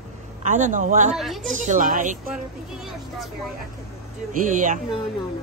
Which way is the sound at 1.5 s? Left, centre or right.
Right.